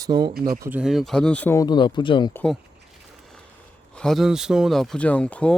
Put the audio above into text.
Snow 나쁘지, Garden Snow도 나쁘지 않고, Garden Snow 나쁘지 않고.